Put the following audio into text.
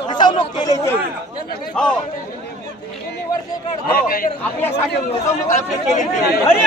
फसवणूक केली ते. हो हो, आपल्यासाठी फसवणूक आपली केली ते.